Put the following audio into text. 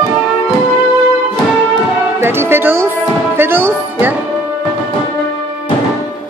Ready, fiddles? Fiddles? Yeah.